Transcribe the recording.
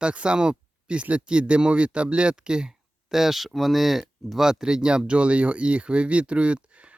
Так само після ті димові таблетки, теж вони 2-3 дня бджоли їх вивітрюють.